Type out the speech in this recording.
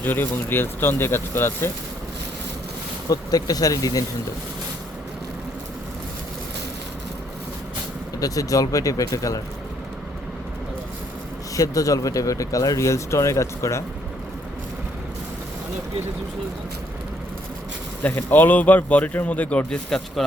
জরি এবং real stone দিয়ে কাজ করা আছে। প্রত্যেকটা শাড়ি ডিজাইন সুন্দর। এটা হচ্ছে জলপাই টাইপের একটা কালার, সেদ্ধ জলপাই টাইপের একটা কালার, রিয়েল স্টোনের কাজ করা। দেখেন অল ওভার বডিটার মধ্যে গর্জিয়াস কাজ করা।